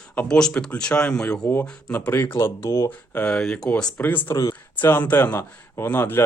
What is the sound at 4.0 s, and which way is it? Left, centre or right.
Speech, left.